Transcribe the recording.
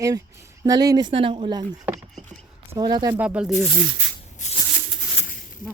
Eh, nalinis na ng ulan. So wala tayong babaldiyuhin.